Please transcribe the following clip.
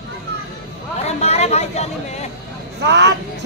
अरे मारे भाई जाली में। 7।